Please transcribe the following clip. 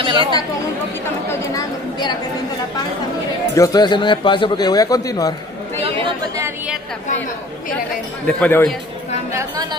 Dieta con un poquito me estoy llenando, viera que siento la panza, mire. Yo estoy haciendo un espacio porque voy a continuar. Yo me voy a poner a dieta, pero... Mire, ve. Después de hoy. No.